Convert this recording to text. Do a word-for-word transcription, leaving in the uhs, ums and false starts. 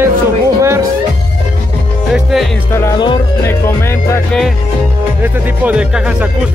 Subwoofers. Este instalador me comenta que este tipo de cajas acústicas